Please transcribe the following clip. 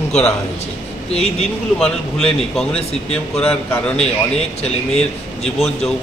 করা হয়েছে। তো এই দিনগুলো মানুষ ভুলেনি। কংগ্রেস সিপিএম করার কারণে অনেক ছেলেমেয়ের জীবন যৌবন।